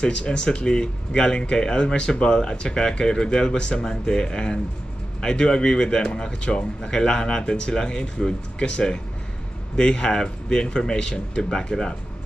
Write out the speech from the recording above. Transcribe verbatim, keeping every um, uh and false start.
Instantly galing kay Elmer Sabal at saka kay Rodel Bustamante, and I do agree with them, mga kachong, na kailangan natin silang include kasi they have the information to back it up.